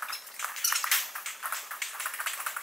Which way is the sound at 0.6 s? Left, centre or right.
Centre.